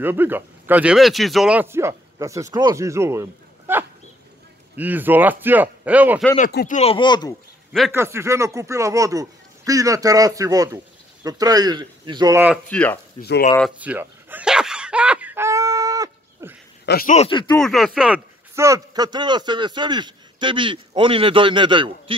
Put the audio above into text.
Jebi ga. Kad je već izolacija, da se skroz izolujem. Izolacija. Evo, žena kupila vodu. Neka si žena kupila vodu. Pi na terasi vodu. Dok traje izolacija. Izolacija. A što si tužna sad? Sad, kad treba se veseliš, tebi oni ne daju. Ti